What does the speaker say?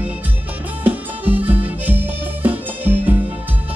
(no speech)